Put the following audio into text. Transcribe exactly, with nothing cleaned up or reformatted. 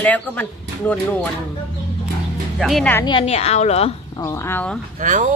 แล้วก็มันนวลนวล นี่นะเนี่ยเนี่ยเอาเหรอ อ๋อเอา เอา